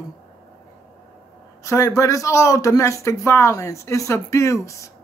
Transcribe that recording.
So, but it's all domestic violence. It's abuse.